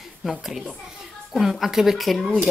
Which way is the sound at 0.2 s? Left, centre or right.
Centre.